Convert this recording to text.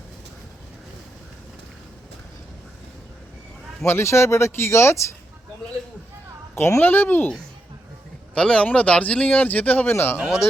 মালি সাহেব, এটা কি গাছ? কমলা লেবু। তাহলে আমরা দার্জিলিং আর যেতে হবে না, আমাদের।